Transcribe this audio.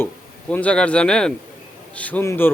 কোন জায়গার জানেন? সুন্দর।